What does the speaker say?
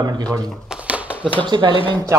के अकॉर्डिंग। तो सबसे पहले मैं इन